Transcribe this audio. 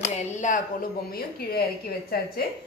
எல்லா கொலு பொம்மையும் கீழே இறக்கி வச்சாச்சு.